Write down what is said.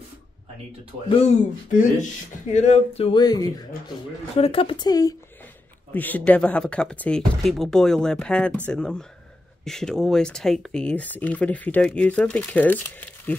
I need the toilet. Move, bitch. Get out the way. Get out the way. Do you want a cup of tea? You should never have a cup of tea because people boil their pants in them. You should always take these, even if you don't use them, because you